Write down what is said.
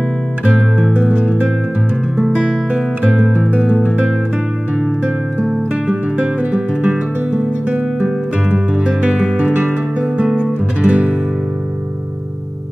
(no speech)